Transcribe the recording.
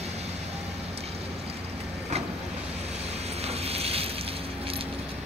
(no speech)